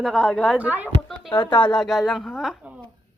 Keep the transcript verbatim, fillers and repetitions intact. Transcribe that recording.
Na kagad? Kaya ko to, Ah, talaga lang ha? Tingnan mo.